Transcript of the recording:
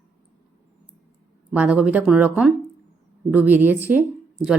বাঁধাকপিটা কোনো রকম ডুবিয়ে দিয়েছি জল।